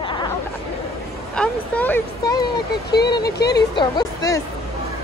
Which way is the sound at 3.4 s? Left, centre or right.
Left.